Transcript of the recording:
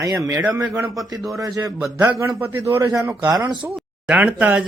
અહીંયા મેડમે ગણપતિ દોરે છે, બધા ગણપતિ દોરે છે, આનું કારણ શું જાણતા?